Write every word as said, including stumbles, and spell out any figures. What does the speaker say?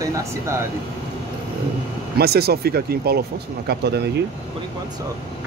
Aí na cidade. Mas você só fica aqui em Paulo Afonso, na capital da energia? Por enquanto só.